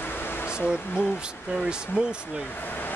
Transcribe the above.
So it moves very smoothly.